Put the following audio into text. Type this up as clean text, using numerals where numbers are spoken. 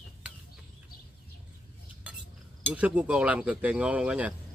Nước súp của cô làm cực kỳ ngon luôn cả nhà.